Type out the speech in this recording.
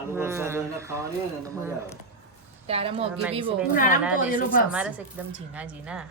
ચાલુ વરસાદ હોય ને ખાવાની હોય ને તો મજા આવે. તારે મોંઘી બી બહુ. માનસીબેન ખાના દેશી સમારસ એકદમ ઝીણા ઝીણા.